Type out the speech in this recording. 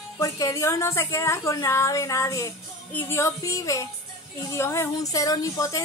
Porque Dios no se queda con nada de nadie. Y Dios vive. Y Dios es un ser omnipotente.